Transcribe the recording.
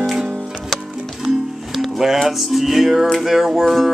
Last year there were